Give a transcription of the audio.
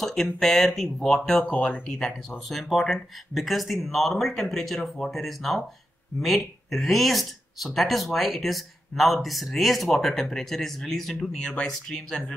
Impair the water quality. That is also important because the normal temperature of water is now made raised. So that is why it is now this raised water temperature is released into nearby streams and